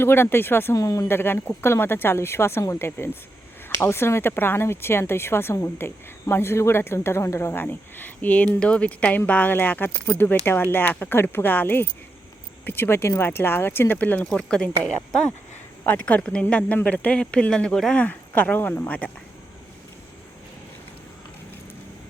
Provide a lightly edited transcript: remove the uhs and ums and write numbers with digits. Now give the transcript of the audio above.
కూడా అంత విశ్వాసంగా ఉండరు, కానీ కుక్కలు మాత్రం చాలా విశ్వాసంగా ఉంటాయి ఫ్రెండ్స్. అవసరమైతే ప్రాణం ఇచ్చే అంత విశ్వాసంగా ఉంటాయి. మనుషులు కూడా అట్లా ఉంటారో ఉండరో కానీ ఏందో వీటి టైం బాగలేక, ఫుడ్ పెట్టేవాళ్ళు లేక, కడుపు కాలి పిచ్చి పట్టిన వాటిలాగా చిన్నపిల్లల్ని కొరుక్క తింటాయి తప్ప వాటి కడుపు నిండా అన్నం పెడితే పిల్లల్ని కూడా కరవు అన్నమాట.